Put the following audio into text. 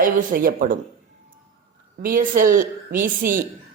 ஆய்வு செய்யப்படும். PSLVC.